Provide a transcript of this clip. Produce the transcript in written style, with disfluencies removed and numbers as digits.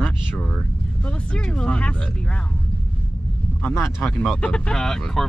Not sure. Well, the steering wheel has to be round. I'm not talking about the